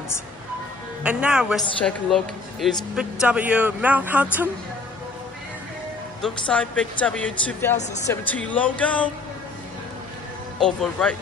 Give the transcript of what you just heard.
And now let's check a look is Big W Mount Hotham. Looks like Big W 2017 logo. Over right.